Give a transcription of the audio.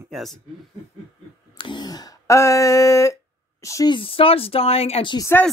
Yes. She starts dying, and she says